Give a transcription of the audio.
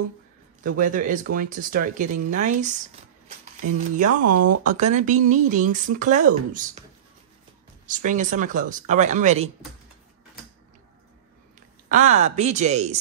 The weather is going to start getting nice, and y'all are going to be needing some clothes. Spring and summer clothes. All right, I'm ready. Ah, BJ's.